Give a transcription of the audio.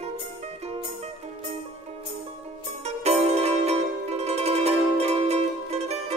(no speech)